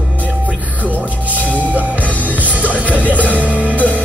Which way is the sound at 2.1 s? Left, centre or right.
Left.